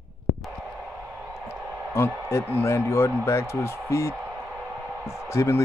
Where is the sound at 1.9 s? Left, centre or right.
Left.